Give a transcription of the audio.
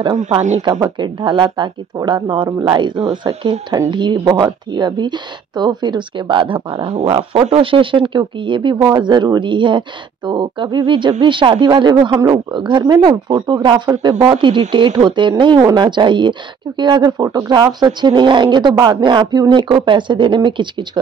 गर्म पानी का बकेट डाला ताकि थोड़ा नॉर्मलाइज हो सके, ठंडी भी बहुत थी अभी। तो फिर उसके बाद हमारा हुआ फ़ोटो सेशन, क्योंकि ये भी बहुत ज़रूरी है। तो कभी भी जब भी शादी वाले हम लोग घर में ना फ़ोटोग्राफ़र पे बहुत इरिटेट होते हैं, नहीं होना चाहिए, क्योंकि अगर फ़ोटोग्राफ्स अच्छे नहीं आएंगे तो बाद में आप ही उन्हें को पैसे देने में किचकिच।